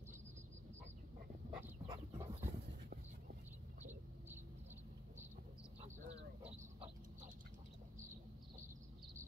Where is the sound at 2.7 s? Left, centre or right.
Right.